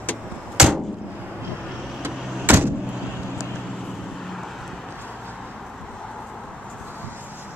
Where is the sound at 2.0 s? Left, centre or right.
Right.